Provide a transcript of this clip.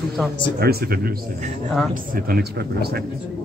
Ah oui, c'est fabuleux, c'est un exploit colossal.